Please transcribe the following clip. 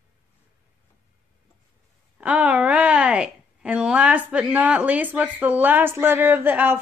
All right. And last but not least, what's the last letter of the alphabet?